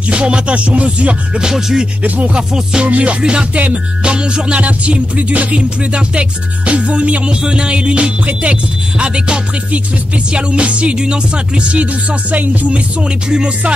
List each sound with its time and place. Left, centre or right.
0.1 s music: right
1.4 s music: centre
2.0 s music: right
2.3 s music: centre
3.5 s music: right
4.0 s music: right
5.6 s music: right
13.3 s music: right